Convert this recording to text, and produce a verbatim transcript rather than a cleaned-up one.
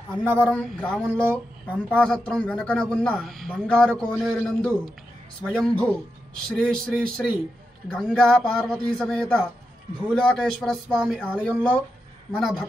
అన్నవరం గ్రామంలో పంపాసత్రం వెనుకన ఉన్న బంగారు కోనేరునందు స్వయంభూ శ్రీ శ్రీ శ్రీ గంగా పార్వతీ సమేత భూలోకేశ్వర స్వామి ఆలయంలో మన.